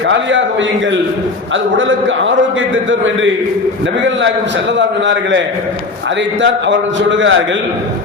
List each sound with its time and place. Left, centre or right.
0.1 s a man's voice: right
1.9 s speech: right
4.8 s a man's voice: right
6.4 s a man's voice: right